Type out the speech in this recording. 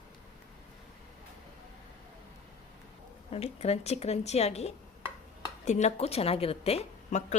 ನೋಡಿ, ಕ್ರಂಚಿ ಕ್ರಂಚಿಯಾಗಿ ತಿನ್ನೋಕ್ಕೂ ಚೆನ್ನಾಗಿರುತ್ತೆ. ಮಕ್ಕಳು.